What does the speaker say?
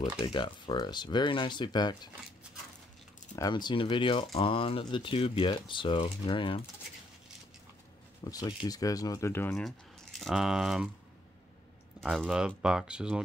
What they got for us. Very nicely packed. I haven't seen a video on the tube yet, so here I am. Looks like these guys know what they're doing here. I love boxes.